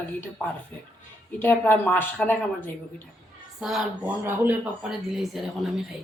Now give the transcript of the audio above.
এটা পারফেক্ট। এটা প্রায় মাসখানেক আমার যাইব এটা। স্যার বোন রাহুলের পাপারে দিলেই স্যার, এখন আমি খাই।